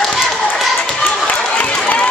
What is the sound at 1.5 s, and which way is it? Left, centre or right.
Run, left.